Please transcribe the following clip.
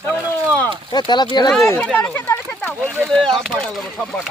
Tilapia. সব বাটা দেবো, সব বাটা।